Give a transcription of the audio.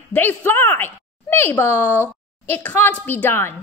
They fly! Mabel, it can't be done.